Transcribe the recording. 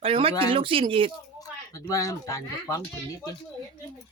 ไปมากินลูกชิ้นอีก ปัจจุบันน้ำตาลจะฟังขึ้นนิดเดียว